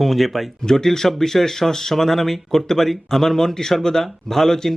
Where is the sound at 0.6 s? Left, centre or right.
Centre.